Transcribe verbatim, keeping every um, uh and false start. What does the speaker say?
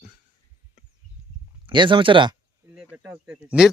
ಏನು ಸಮಾಚಾರ? ಇಲ್ಲಿ ಬೆಟ್ಟ ಹೋಗ್ತೈತಿ. ನೀರು.